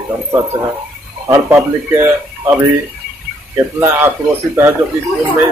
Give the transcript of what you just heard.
एकदम सच है। हर पब्लिक के अभी इतना आक्रोशित है जो कि कुंभ में।